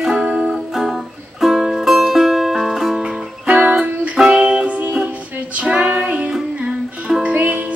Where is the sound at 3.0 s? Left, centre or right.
Right.